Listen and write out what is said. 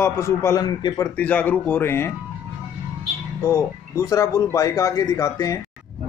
पशुपालन के प्रति जागरूक हो रहे हैं। तो दूसरा बुल भाई का आगे दिखाते हैं।